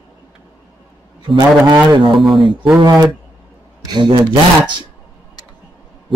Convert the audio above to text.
formaldehyde and our ammonium chloride, and then that.